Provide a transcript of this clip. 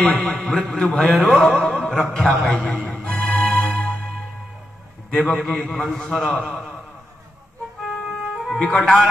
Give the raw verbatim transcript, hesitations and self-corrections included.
ମୃତ୍ୟୁ ଭୟରୁ ରକ୍ଷା ପାଇଯିବି। ଦେବକୀ କଂସର ବିକଟାଳ।